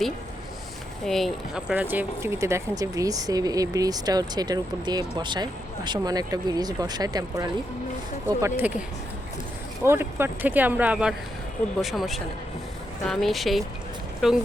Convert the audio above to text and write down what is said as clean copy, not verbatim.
এই আপনারা যে টিভিতে দেখেন যে ব্রিজ, এই ব্রিজটা হচ্ছে এটার উপর দিয়ে বসায়, ভাসমান একটা ব্রিজ বসায় টেম্পোরারি। ওপার থেকে আমরা আবার উঠবো, সমস্যা নেই। তো আমি সেই টঙ্গী।